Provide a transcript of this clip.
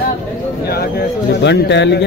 ये बन टहल।